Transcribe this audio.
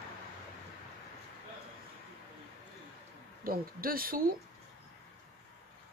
Donc dessous.